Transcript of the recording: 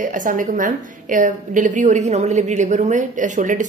अस्सलाम वालेकुम ma'am, delivery हो रही थी, normal delivery labour room में, शोल्डर।